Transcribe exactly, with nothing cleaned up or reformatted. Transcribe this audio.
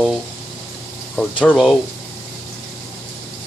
Or turbo.